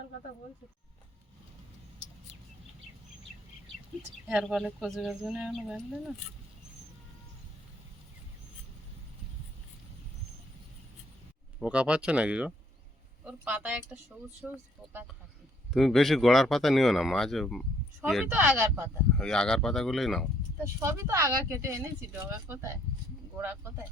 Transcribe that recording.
কথা বলছি। এর বলে কচু গাছ এখনো বানলে না। পোকা পাচ্ছে নাকি গো? ওর পাতায় একটা সবুজ সবুজ পোকা থাকে। তুমি বেশি গোড়ার পাতা নিও না, মাঝে সবই তো আগার পাতা। ওই আগার পাতাগুলোই নাও। তা সবই তো আগা কেটে এনেছি, ডগা কোথায়, গোড়া কোথায়?